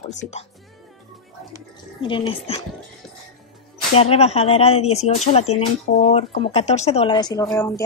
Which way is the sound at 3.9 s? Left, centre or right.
Centre.